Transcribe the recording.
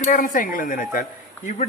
Clearance angle എന്താണെന്ന് വെച്ചാൽ ഇവിടെ.